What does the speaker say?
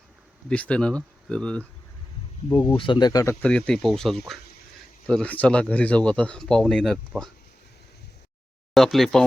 दिसतंय ना? तर बघू, संध्याकाळ तर येते पाऊस अजून. तर चला, घरी जाऊ आता, पाहुणे येणार पा आपले पाहुणे.